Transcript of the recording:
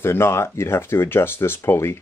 If they're not, you'd have to adjust this pulley.